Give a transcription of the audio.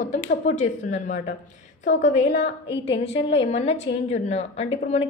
మొత్తం సపోర్ట్ చేస్తుంది అనమాట. సో ఒకవేళ ఈ టెన్షన్లో ఏమన్నా చేంజ్ ఉన్నా, అంటే ఇప్పుడు మనకి.